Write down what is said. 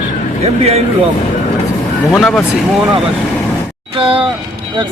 MD Ainul হক। মোহনাবাসী। মোহনাবাসী। একটা।